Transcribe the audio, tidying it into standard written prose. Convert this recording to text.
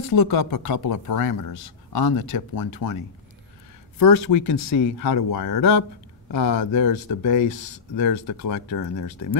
Let's look up a couple of parameters on the TIP120. First, we can see how to wire it up. There's the base, there's the collector, and there's the emitter.